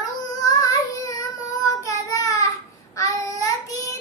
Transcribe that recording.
الله الموقدة التي.